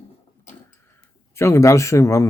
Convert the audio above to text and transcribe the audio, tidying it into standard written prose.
Ciąg dalszy, mam.